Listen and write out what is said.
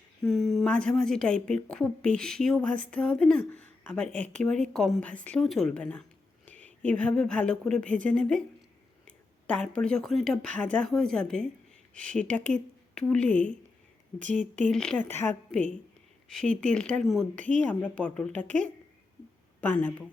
মাঝামাঝি টাইপের, খুব বেশিও ভাজতে হবে না, আবার একেবারে কম ভাজলেও চলবে না। এভাবে ভালো করে ভেজে নেবে। তারপরে যখন এটা ভাজা হয়ে যাবে, সেটাকে তুলে যে তেলটা থাকবে সেই তেলটার মধ্যেই আমরা পটলটাকে বানাবো।